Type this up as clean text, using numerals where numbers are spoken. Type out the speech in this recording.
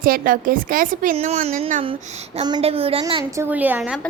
Talkies guys. ഇപ്പോൾ ഇന്ന് വന്ന് നമ്മുടെ വീട് നനച്ച കുളിയാണ്. അപ്പം.